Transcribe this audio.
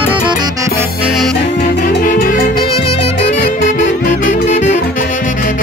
(no speech)